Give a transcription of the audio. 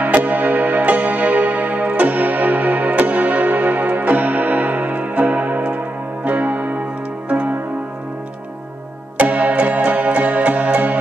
(no speech)